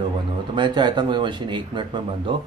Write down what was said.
बंद हो। तो मैं चाहता हूँ मेरी मशीन 1 मिनट में बंद हो।